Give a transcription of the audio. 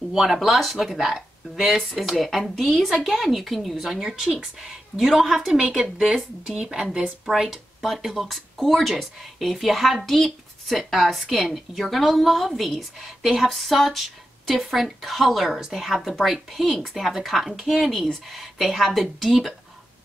Want a blush? Look at that. This is it. And these, again, you can use on your cheeks. You don't have to make it this deep and this bright, but it looks gorgeous. If you have deep skin, you're gonna love these. They have such different colors. They have the bright pinks, they have the cotton candies, they have the deep